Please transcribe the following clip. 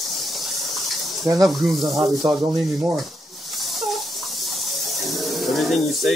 Got enough goons on Hobby Talk. Don't need any more. Everything you say.